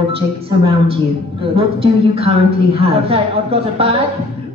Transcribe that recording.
Objects around you. Good. What do you currently have? Okay, I've got a bag.